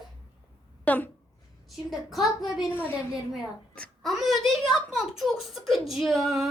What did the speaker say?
Şimdi kalk ve benim ödevlerimi yap. Ama ödev yapmak çok sıkıcı.